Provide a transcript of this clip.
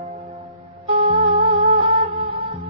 (no speech)